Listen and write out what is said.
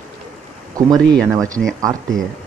කුමරිය යන වචනයේ අර්ථය.